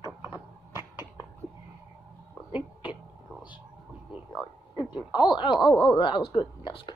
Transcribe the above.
Oh, that was good. That was good.